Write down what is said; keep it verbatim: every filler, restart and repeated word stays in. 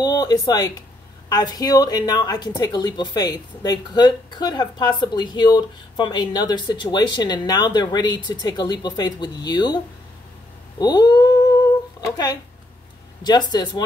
It's like, I've healed and now I can take a leap of faith. They could, could have possibly healed from another situation and now they're ready to take a leap of faith with you. Ooh, okay. Justice. One.